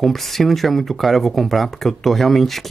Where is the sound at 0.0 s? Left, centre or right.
Centre.